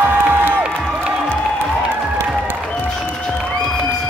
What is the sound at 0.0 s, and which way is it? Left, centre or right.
Music, right.